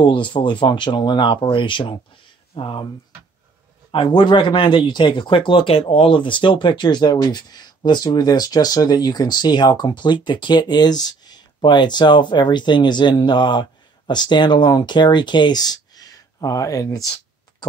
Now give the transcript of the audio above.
Is fully functional and operational. I would recommend that you take a quick look at all of the still pictures that we've listed with this, just so that you can see how complete the kit is by itself. Everything is in a standalone carry case, and it's